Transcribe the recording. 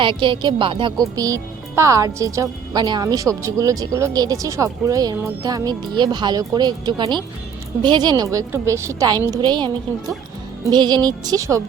একে একে বাঁধাকপি বা আর যেসব মানে আমি সবজিগুলো যেগুলো কেটেছি সবগুলো এর মধ্যে আমি দিয়ে ভালো করে একটুখানি ভেজে নেবো। একটু বেশি টাইম ধরেই আমি কিন্তু ভেজে নিচ্ছি।